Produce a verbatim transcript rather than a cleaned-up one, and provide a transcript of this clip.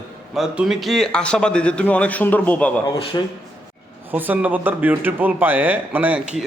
মানে তুমি কি আশাবাদী যে তুমি অনেক সুন্দর বউ পাবা? অবশ্যই। হোসেন নবদ্দার বিউটিফুল পায়ে মানে কি।